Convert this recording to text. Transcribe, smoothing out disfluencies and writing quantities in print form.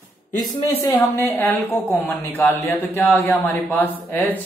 इसमें से हमने L को कॉमन निकाल लिया तो क्या आ गया हमारे पास, H।